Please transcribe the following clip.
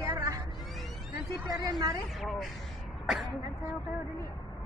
Ah. Ng CPR yan, Mare? Oo. Ayan, sayo kayo, dali.